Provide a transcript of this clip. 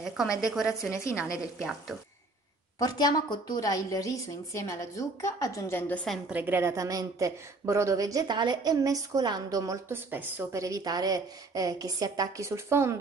Come decorazione finale del piatto. Portiamo a cottura il riso insieme alla zucca, aggiungendo sempre gradatamente brodo vegetale e mescolando molto spesso per evitare che si attacchi sul fondo.